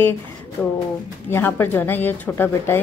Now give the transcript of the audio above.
तो यहाँ पर जो है ना ये छोटा बेटा है।